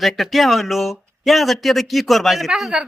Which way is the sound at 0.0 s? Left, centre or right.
Centre.